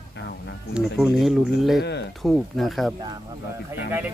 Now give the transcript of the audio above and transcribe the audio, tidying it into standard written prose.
อ้าวนะ พรุ่งนี้ลุ้นเลขธูปนะครับ ตามครับ ใครอยากได้เลข